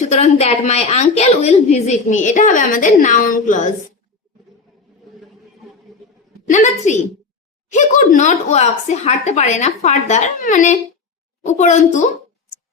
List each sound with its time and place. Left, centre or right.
0.0 s a woman's voice: left
6.5 s a woman's voice: left